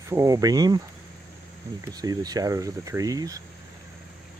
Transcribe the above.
Full beam. You can see the shadows of the trees.